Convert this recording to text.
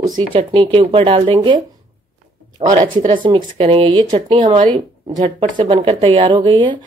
उसी चटनी के ऊपर डाल देंगे और अच्छी तरह से मिक्स करेंगे। ये चटनी हमारी झटपट से बनकर तैयार हो गई है।